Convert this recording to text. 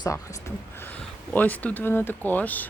Захистом. Ось тут вона також.